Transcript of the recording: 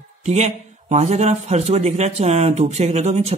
ठीक है। वहां से अगर आप फर्श को देख रहे हैं, धूप सेक रहे हो तो अपनी छत।